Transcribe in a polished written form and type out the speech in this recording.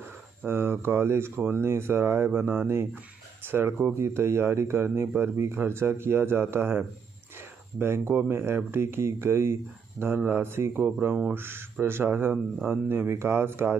College खोलने, सराय बनाने, सड़कों की तैयारी करने पर भी खर्चा किया जाता है। बैंकों में एफडी की गई धनराशि को प्रशासन अन्य विकास कार्य।